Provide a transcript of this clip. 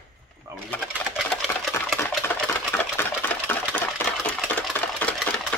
I'm gonna get it.